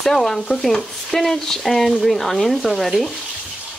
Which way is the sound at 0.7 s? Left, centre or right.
Centre.